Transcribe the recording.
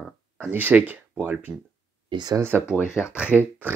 un échec pour Alpine. Et ça, ça pourrait faire très très